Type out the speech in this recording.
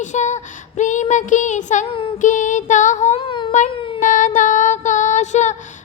ಪ್ರೇಮಕ್ಕೆ ಸಂಕೇತ ಹೊಂಬಣ್ಣದಾಕಾಶ.